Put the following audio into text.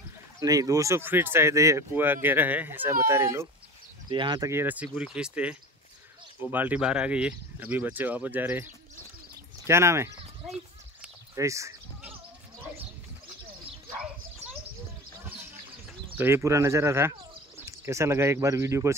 नहीं 200 फीट शायद ये कुआं गहरा है, ऐसा बता रहे लोग। तो यहाँ तक ये रस्सी पूरी खींचते हैं। वो बाल्टी बाहर आ गई है, अभी बच्चे वापस जा रहे हैं। क्या नाम है? रईस। तो ये पूरा नज़ारा था, कैसा लगा एक बार वीडियो को।